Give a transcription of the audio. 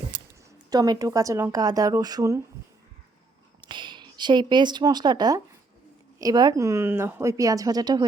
Tomato, কাঁচা লঙ্কা, আদা, রসুন, সেই পেস্ট মশলাটা এবার ওই পেঁয়াজ ভাজাটা হয়ে।